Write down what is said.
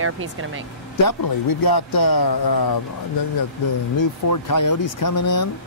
ARP is going to make. Definitely. We've got the new Ford Coyotes coming in.